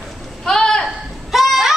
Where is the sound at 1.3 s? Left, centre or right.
Centre.